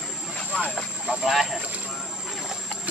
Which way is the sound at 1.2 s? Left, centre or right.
Centre.